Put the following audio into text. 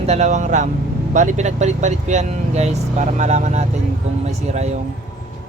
Dalawang RAM. Bali pinagpalit-palit ko yan guys para malaman natin kung may sira yung